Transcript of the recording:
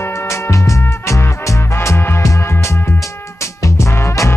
(no speech)